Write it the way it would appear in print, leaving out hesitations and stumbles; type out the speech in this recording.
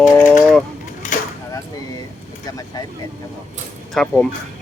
อันนั้นมีจะมาใช้เป็ดครับผม ครับผม